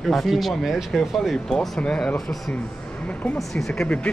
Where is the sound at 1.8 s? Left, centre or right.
Left.